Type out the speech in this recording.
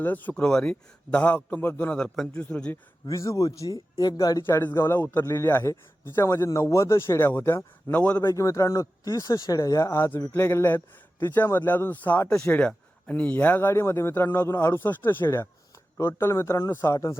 शुक्रवारी 10 ऑक्टोबर 2025 रोजी विजूभाऊची एक गाडी चाळीसगावला उतरलेली आहे, जिच्यामध्ये 90 शेळ्या होत्या. 90पैकी मित्रांनो 30 शेळ्या ह्या आज विकल्या गेलेल्या आहेत. तिच्यामधल्या अजून 60 शेळ्या आणि ह्या गाडीमध्ये मित्रांनो अजून 68 शेळ्या, टोटल मित्रांनो 60 आणि.